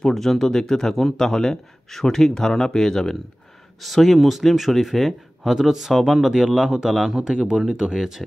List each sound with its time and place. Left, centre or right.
0.0 s speech: centre
7.2 s speech: centre